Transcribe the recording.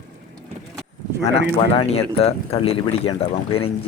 അങ്ങനെ വല അണിയത്ത കള്ളിയിൽ പിടിക്കേണ്ട. അപ്പോൾ നമുക്ക് അതിന്.